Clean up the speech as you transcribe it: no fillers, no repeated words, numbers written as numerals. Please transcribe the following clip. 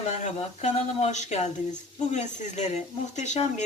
Merhaba, kanalıma hoş geldiniz. Bugün sizlere muhteşem bir